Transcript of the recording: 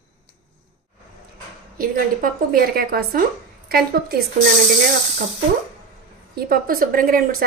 ఇదిగోండి, పప్పు బీరకాయ కోసం కందిపప్పు తీసుకున్నానండి నేను ఒక కప్పు. ఈ పప్పు శుభ్రంగా 2-3 సార్లు.